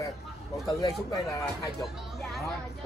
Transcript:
Còn từ đây xuống đây là 20.